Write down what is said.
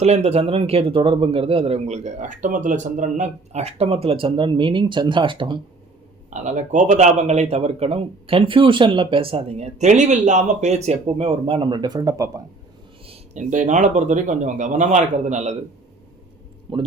இந்த சந்திரன் கேது தொடர்புங்கிறது அதில் உங்களுக்கு அஷ்டமத்தில் சந்திரன்னா அஷ்டமத்தில் சந்திரன் மீனிங் சந்திராஷ்டமம். அதனால் கோபதாபங்களை தவிர்க்கணும். கன்ஃபியூஷனில் பேசாதீங்க. தெளிவில்லாமல் பேச்சு எப்போவுமே ஒரு மாதிரி நம்மளை டிஃப்ரெண்ட்டாக பார்ப்பாங்க. இன்றைய நாளை பொறுத்த வரைக்கும் கொஞ்சம் கவனமாக இருக்கிறது நல்லது. முடிஞ்ச.